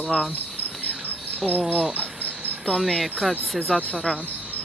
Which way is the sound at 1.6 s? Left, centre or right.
Centre.